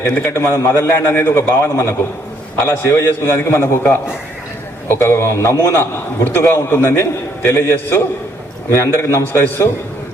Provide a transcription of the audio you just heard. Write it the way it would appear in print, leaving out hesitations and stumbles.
ఎందుకంటే మన మదర్ల్యాండ్ అనేది ఒక భావన మనకు, అలా సేవ చేసుకునేదానికి మనకు ఒక నమూనా గుర్తుగా ఉంటుందని తెలియజేస్తూ మీ అందరికీ నమస్కరిస్తూ.